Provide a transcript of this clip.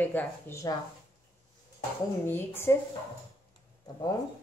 Pegar aqui já o mixer, tá bom?